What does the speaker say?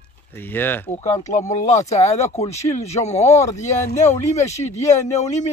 اييه. وكنطلب من الله تعالى كلشي للجمهور ديالنا واللي ماشي ديالنا واللي.